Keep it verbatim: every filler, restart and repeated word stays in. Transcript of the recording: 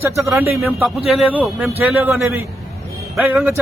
చర్చకు రండి, మేము తప్పు చేయలేదు, మేము చేయలేదు అనేది బహిరంగ.